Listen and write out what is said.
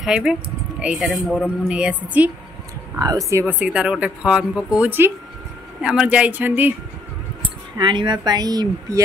ଖାଇବେ। ଏଇଟାରେ ମୋର ମୁଁ ନେଇ ଆସିଛି, ଆଉ ସିଏ ବସିକି ତାର ଗୋଟେ ଫର୍ମ ପକାଉଛି। ଆମର ଯାଇଛନ୍ତି ଆଣିବା ପାଇଁ।